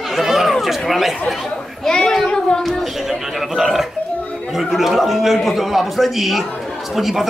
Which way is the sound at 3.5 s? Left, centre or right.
Centre.